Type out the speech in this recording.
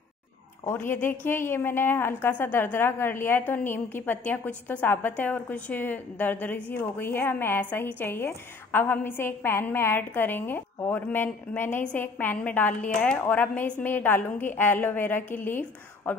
और ये देखिए, ये मैंने हल्का सा दरदरा कर लिया है। तो नीम की पत्तियां कुछ तो साबुत है और कुछ दरदरी सी हो गई है, हमें ऐसा ही चाहिए। अब हम इसे एक पैन में ऐड करेंगे और मैंने इसे एक पैन में डाल लिया है। और अब मैं इसमें ये डालूंगी एलोवेरा की लीफ। और